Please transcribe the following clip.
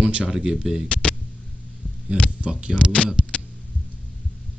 Want y'all to get big. I'm gonna fuck y'all up.